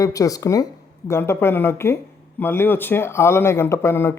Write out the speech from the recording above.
చేసుకుని గంట పైన నొక్కి మళ్ళీ వచ్చే ఆలనే గంట పైన నొక్కి.